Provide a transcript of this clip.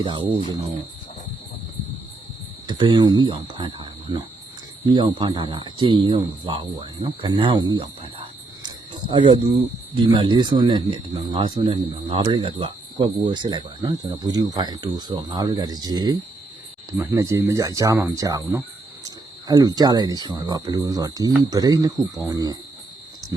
တာကိုကျွန်တော်တပင်ကိုမိအောင်ဖမ်းထားတယ်ပေါ့နော်မိအောင်ဖမ်းထားတာအကျဉ်းရင်တော့မပါဘူးပါနော်ကနန်းကိုမိအောင်ဖမ်းထားအဲ့တော့သူဒီမှာ၄စွန်းနဲ့နှစ်ဒီမှာ၅စွန်းနဲ့နှစ်မှာ၅ဘရိတ်ကသူကကွက်ကိုစစ်လိုက်ပါနော်ကျွန်တော်ဗီဒီယိုဖိုင်အတူဆိုတော့၅ဘရိတ်ကတစ်ကြိမ်ဒီမှာနှစ်ကြိမ်မကြကြားမှမကြဘူးနော်အဲ့လိုကြားလိုက်လို့ဆိုတော့ဘယ်လိုလဲဆိုတော့ဒီဘရိတ်နှစ်ခုပေါင်းရင်။